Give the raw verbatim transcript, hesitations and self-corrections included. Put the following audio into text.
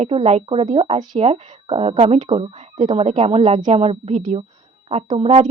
একটু লাইক করে দিও আর শেয়ার কমেন্ট করো যে তোমাদের কেমন লাগছে আমার ভিডিও। আর তোমরা আজকে।